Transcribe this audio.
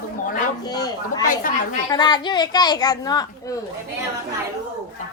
หมอลำก็บ่ไปซ้ำนะลูก ขนาดอยู่ใกล้ๆกันเนาะ เออ แม่มาถ่ายรูป